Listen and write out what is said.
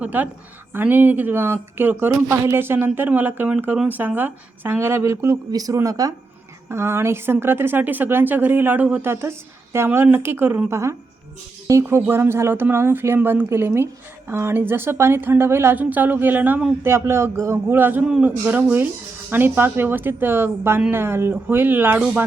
होतात. आणि करून पाहिल्याच्या नंतर मला कमेंट करून सांगायला बिलकुल विसरू नका. आणि संक्रांतीसाठी सगळ्यांच्या घरी लाडू होतातच, त्यामुळं नक्की करून पहा. खूप गरम झालं होतं म्हणून फ्लेम बंद केले मी. आणि जसं पाणी थंड होईल, अजून चालू केलं ना, मग ते आपलं गूळ अजून गरम होईल आणि पाक व्यवस्थित बांध होईल, लाडू.